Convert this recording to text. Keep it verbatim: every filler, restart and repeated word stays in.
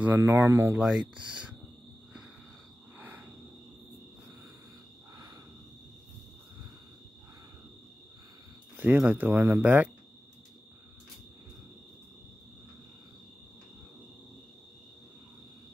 The normal lights. See, like the one in the back.